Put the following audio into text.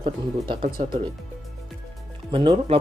Membutakan satelit. Menurut